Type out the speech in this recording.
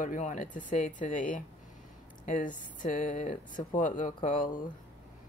What we wanted to say today is to support local.